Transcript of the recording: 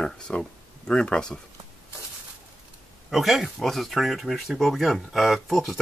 So, very impressive. Okay, well, this is turning out to be an interesting bulb again. Philips is